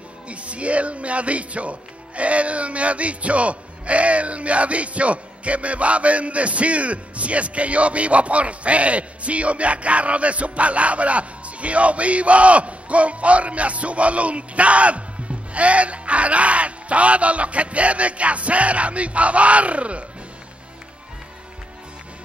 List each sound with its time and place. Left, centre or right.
0.3 s speech: right